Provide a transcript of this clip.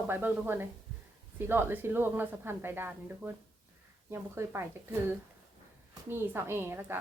ไปเบิ่งทุกคนเลย สีรอดหรือสีล่วงเราสะพานไปด่านนี่ทุกคน ยังบ่เคยไปจักเทือ มีเสาแอแล้วก็